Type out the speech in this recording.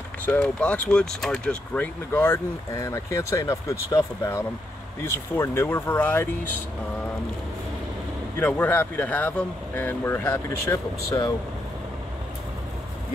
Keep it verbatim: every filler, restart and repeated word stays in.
So boxwoods are just great in the garden, and I can't say enough good stuff about them. These are four newer varieties. Um, you know, we're happy to have them, and we're happy to ship them. So.